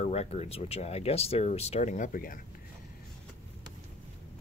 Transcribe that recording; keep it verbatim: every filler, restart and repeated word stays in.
Records, which I guess they're starting up again.